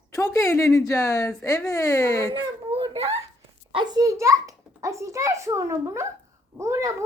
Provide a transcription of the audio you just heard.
Çok eğleneceğiz. Evet. Sonra burada açacak. Açacak sonra bunu. Burada.